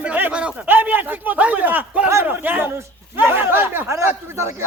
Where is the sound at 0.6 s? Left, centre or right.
Right.